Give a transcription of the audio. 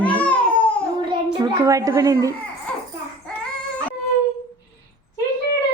ముక్కు పట్టుకునింది.